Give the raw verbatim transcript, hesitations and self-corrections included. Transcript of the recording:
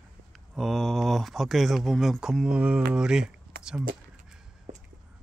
어, 밖에서 보면 건물이 참.